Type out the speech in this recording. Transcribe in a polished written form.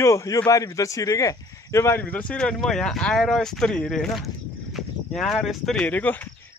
यो बारीभित्र छिरेँ क्या, यो बारीभित्र छिरेँ। अनि म यहाँ आएर यसरी हेरेँ होइन, यहाँ आएर यसरी हेरेको।